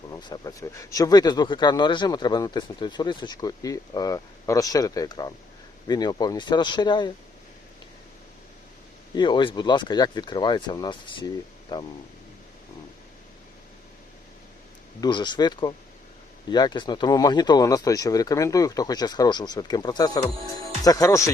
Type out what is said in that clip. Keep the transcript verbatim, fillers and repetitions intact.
Воно все працює. Щоб вийти з двохекранного режиму, треба натиснути цю рисочку і е, розширити екран. Він його повністю розширяє. І ось, будь ласка, як відкриваються в нас всі там м, дуже швидко, якісно. Тому магнітолу настойчиво рекомендую, хто хоче з хорошим швидким процесором. Це хороший.